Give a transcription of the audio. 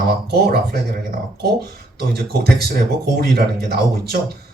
나왔고 라플렌이라는 게 나왔고 또 이제 덱스레보 고우리라는 게 나오고 있죠.